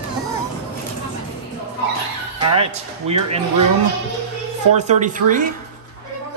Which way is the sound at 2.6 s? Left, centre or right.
Centre.